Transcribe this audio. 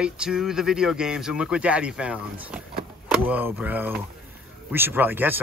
To the video games, and look what Daddy found. Whoa, bro. We should probably get some.